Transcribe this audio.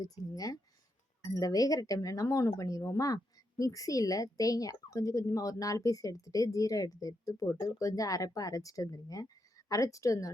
வச்சுருங்க. அந்த வேகிற டைமில் நம்ம ஒன்று பண்ணிடுவோமா, மிக்சியில் தேங்காய் கொஞ்சம் கொஞ்சமாக ஒரு 4 பீஸ் எடுத்துகிட்டு ஜீரா எடுத்து எடுத்து போட்டு கொஞ்சம் அரைப்பாக அரைச்சிட்டு வந்துடுங்க. அரைச்சிட்டு வந்தோடனே.